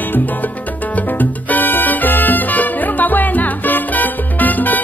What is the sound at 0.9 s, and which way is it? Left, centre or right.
Salsa music, left.